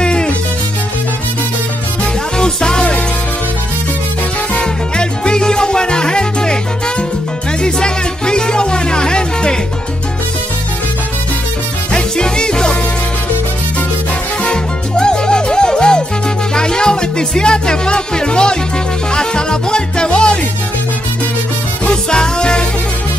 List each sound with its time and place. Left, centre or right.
0.0 s music: left
2.3 s music: left
4.6 s music: left
11.9 s music: left
14.4 s music: left
22.1 s music: left